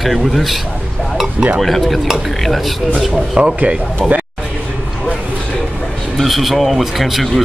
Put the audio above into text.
Okay with this? Yeah. We're going to have to get the okay. That's what. Okay. This is all with Kintsugi.